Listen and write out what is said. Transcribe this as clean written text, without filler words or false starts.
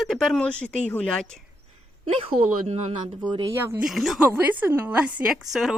Тепер можеш йти й гулять. Не холодно на дворі. Я в вікно висунулась, як сорочка.